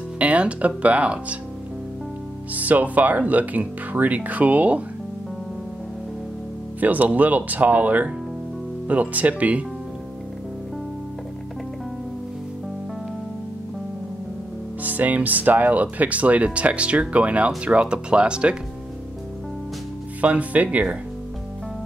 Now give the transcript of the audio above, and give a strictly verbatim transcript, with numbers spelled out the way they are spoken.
And about. So far, looking pretty cool. Feels a little taller, a little tippy. Same style of pixelated texture going out throughout the plastic. Fun figure.